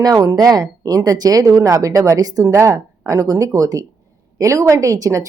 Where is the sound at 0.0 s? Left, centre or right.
Right.